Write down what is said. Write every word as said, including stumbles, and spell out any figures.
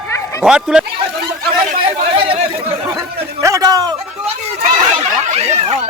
ঘর তুলে।